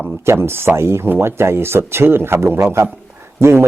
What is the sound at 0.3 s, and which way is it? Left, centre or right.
Speech, right.